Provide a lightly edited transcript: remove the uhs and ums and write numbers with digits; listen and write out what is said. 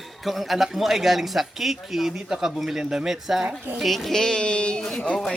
Kung ang anak mo ay galing sa Kiki, dito ka bumili ng damit sa KK. Oh my.